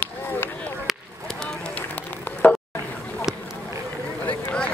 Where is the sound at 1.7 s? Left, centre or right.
Left.